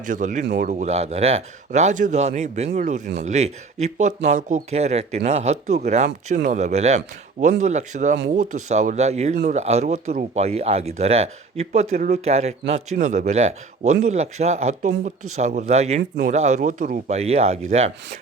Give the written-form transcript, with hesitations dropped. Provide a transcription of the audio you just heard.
ರಾಜ್ಯದಲ್ಲಿ ನೋಡುವುದಾದರೆ, ರಾಜಧಾನಿ ಬೆಂಗಳೂರಿನಲ್ಲಿ 24 ಕ್ಯಾರೆಟ್ಟಿನ 10 ಗ್ರಾಂ ಚಿನ್ನದ ಬೆಲೆ ₹1,30,760 ಆಗಿದ್ದರೆ, 22 ಕ್ಯಾರೆಟ್ನ ಚಿನ್ನದ ಬೆಲೆ ₹1,19,860 ಆಗಿದೆ.